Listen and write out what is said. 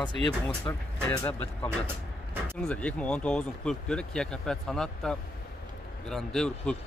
Ие болғандықтан, Кореяда бітіп қалып жатыр. 2019-дың көліктері, Kia K5, Sonata, Grandeur көлік.